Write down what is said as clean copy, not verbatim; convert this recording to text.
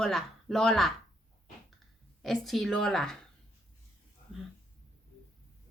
ล่ะ ลอล่ะ ST ลอล่ะ